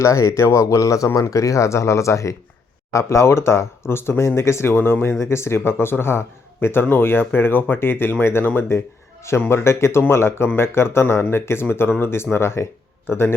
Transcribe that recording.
आहे तेव्हा गुलालाचा मानकरी हा झालाच आहे. आपला आवडता रुस्तम हिंद केसरी व महेंद्र केसरी बकासूर हा मित्रांनो या पेडगाव फाटी येथील मैदानामध्ये 100% तुम्हाला कमबॅक करताना नक्कीच मित्रांनो दिसणार आहे. तर धन्यवाद.